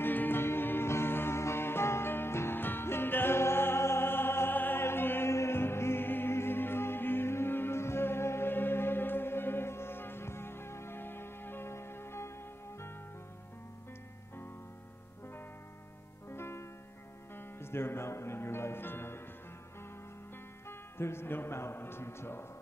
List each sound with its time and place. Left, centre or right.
0.0 s music: left
16.3 s music: left
20.6 s a man's voice: left